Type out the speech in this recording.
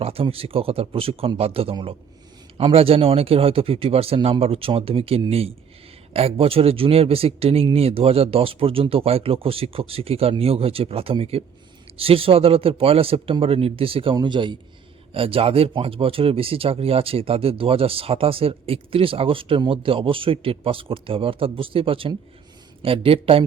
প্রাথমিক শিক্ষকতার প্রশিক্ষণ বাধ্যতামূলক। আমরা জানি অনেকের হয়তো 50% নাম্বার উচ্চ মাধ্যমিকে নেই। এক বছরের junior basic training নিয়ে 2010 পর্যন্ত কয়েক লক্ষ শিক্ষক শিক্ষিকার নিয়োগ হয়েছে প্রাথমিকে। শীর্ষ আদালতের 1 সেপ্টেম্বরের নির্দেশিকা অনুযায়ী যাদের 5 বছরের বেশি চাকরি আছে তাদের 2027-এর 31 আগস্টের মধ্যে অবশ্যই টেট পাস করতে হবে। অর্থাৎ বুঝতেই পারছেন, ডেট টাইম।